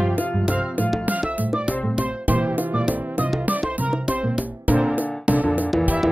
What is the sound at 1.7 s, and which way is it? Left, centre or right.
Music, right.